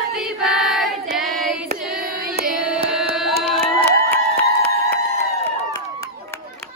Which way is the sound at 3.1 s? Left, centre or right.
Centre.